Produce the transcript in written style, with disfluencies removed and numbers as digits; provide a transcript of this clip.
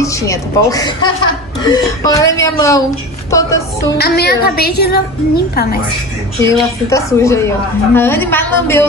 Bonitinha, tá bom? Olha minha mão, toda suja. A minha acabei de limpar, mas... E assim tá suja aí, ó. A Anne mais lambeu.